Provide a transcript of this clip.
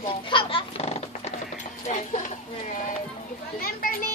Coda. Best friend. Remember me?